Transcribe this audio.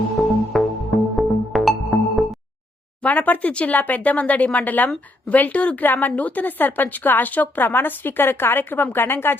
వనపర్తి జిల్లా పెద్దమందడి మండలం వెల్టూరు గ్రామ నూతన సర్పంచ్గా అశోక్ ప్రమాణ స్వీకార కార్యక్రమం ఘనంగా